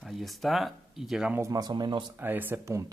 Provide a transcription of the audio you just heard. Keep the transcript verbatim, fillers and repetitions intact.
Ahí está, y llegamos más o menos a ese punto.